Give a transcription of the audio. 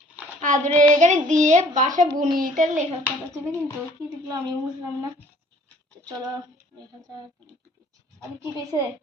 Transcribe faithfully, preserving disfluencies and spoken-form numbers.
আদরের এখানে দিয়ে বাসা বুনি, এটা লেখার কথা ছিল, কিন্তু কি লিখলো আমি বুঝলাম না। তো চলো দেখা যাক আমি কি পেয়েছে।